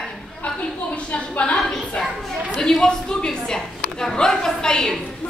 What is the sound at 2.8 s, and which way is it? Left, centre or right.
A woman's voice, centre.